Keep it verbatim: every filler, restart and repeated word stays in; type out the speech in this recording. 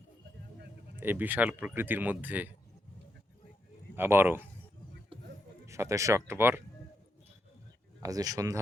এই বিশাল প্রকৃতির মধ্যে আবারও সাতাশে অক্টোবর আজ সন্ধ্যা।